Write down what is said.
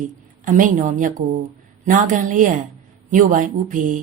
အမိန့်တော်မြတ်ကို နာခံလျက် မြို့ပိုင်ဦးဖေ။